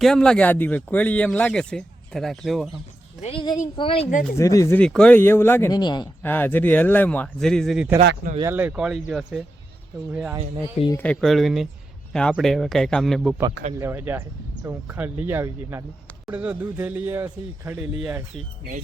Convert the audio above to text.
કેમ લાગે આદિભાઈ? કોળી એમ લાગે છે જરાક, જોવો આમ. જરી જરી કોળી ગઈ. જરી જરી કોળી એવું લાગે ને? દુનિયા. હા, જરી હલાઈમાં જરી જરી ધરાકનો વેલોય કોળી ગયો છે એવું છે. અહીંયા નહીં કઈ કઈ કોળ્યું નહીં. ને આપણે હવે કઈ કામને બુપા ખડ લેવા જાય તો હું ખડ લઈ આવી ગઈ નાની. આપણે તો દૂધ લઈ આવ્યા છીએ, ખડે લઈ આવ્યા છીએ ને.